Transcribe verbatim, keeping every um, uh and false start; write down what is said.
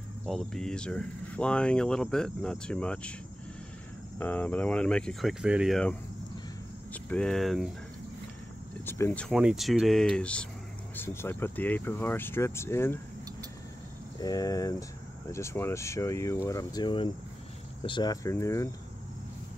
All the bees are flying a little bit, not too much. Uh, but I wanted to make a quick video. It's been it's been twenty-two days since I put the Apivar strips in, and I just want to show you what I'm doing this afternoon.